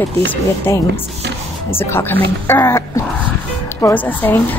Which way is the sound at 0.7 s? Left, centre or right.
Centre.